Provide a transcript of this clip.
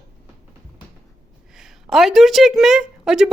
Ay dur çekme. Acaba.